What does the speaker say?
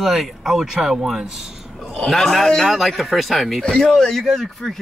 Like, I would try it once. Not like the first time I meet them. Yo, you guys are freaking.